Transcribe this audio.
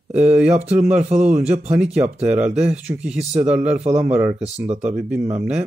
Yaptırımlar falan olunca panik yaptı herhalde. Çünkü hissedarlar falan var arkasında tabii bilmem ne.